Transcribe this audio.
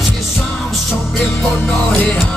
Sám sobě pod nohy.